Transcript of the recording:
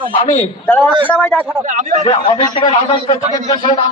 আমি যে অফিস থেকে রাজনৈতিক টিকিট দিয়েছিলেন।